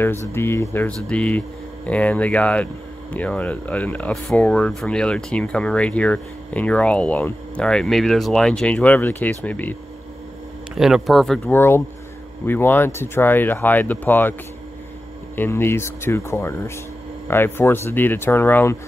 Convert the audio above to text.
There's a D, there's a D, and they got, you know, a forward from the other team coming right here, and you're all alone. All right, maybe there's a line change, whatever the case may be. In a perfect world, we want to try to hide the puck in these two corners. All right, force the D to turn around.